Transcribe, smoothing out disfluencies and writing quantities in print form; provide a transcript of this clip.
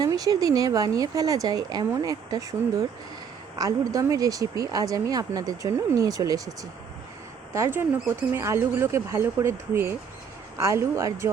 নিরামিষের দিনে বানিয়ে ফেলা যায় এমন একটা সুন্দর আলুর দমের রেসিপি আজ আমি আপনাদের জন্য নিয়ে চলে এসেছি। তার জন্য প্রথমে আলুগুলোকে ভালো করে ধুয়ে আলু আর জল।